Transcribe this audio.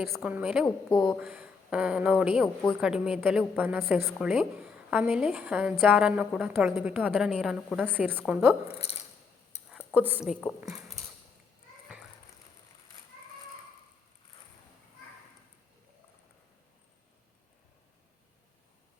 ಸೇರಿಸ್ಕೊಂಡ್ಮೇಲೆ ಉಪ್ಪು ನೋಡಿ, ಉಪ್ಪು ಕಡಿಮೆ ಇದ್ದಲ್ಲಿ ಉಪ್ಪನ್ನು ಸೇರಿಸ್ಕೊಳ್ಳಿ. ಆಮೇಲೆ ಜಾರನ್ನು ಕೂಡ ತೊಳೆದುಬಿಟ್ಟು ಅದರ ನೀರನ್ನು ಕೂಡ ಸೇರಿಸ್ಕೊಂಡು ಕುದಿಸ್ಬೇಕು.